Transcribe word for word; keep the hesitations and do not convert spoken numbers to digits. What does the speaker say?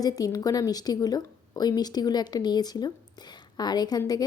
যে তিনকোনা মিষ্টিগুলো, ওই মিষ্টিগুলো একটা নিয়েছিল। আর এখান থেকে।